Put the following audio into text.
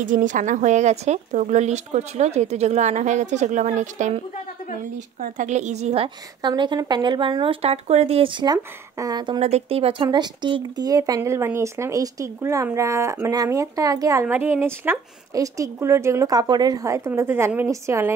জিনিস আনা হয়ে গেছে, তো ওগুলো লিস্ট করছিল, যেহেতু যেগুলো আনা হয়ে গেছে সেগুলো আবার নেক্সট টাইম মানে লিস্ট করা থাকলে ইজি হয়। তো আমরা এখানে প্যান্ডেল বানানো স্টার্ট করে দিয়েছিলাম। তোমরা দেখতেই পাচ্ছ আমরা স্টিক দিয়ে প্যান্ডেল বানিয়েছিলাম। এই স্টিকগুলো আমরা মানে আমি একটা আগে আলমারি এনেছিলাম, এই স্টিকগুলো যেগুলো কাপড়ের হয় তোমরা তো জানবে নিশ্চয়ই অনলাইন।